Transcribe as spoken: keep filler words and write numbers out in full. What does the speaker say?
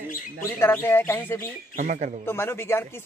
पूरी तरह से है कहीं से भी। तो मनोविज्ञान किस।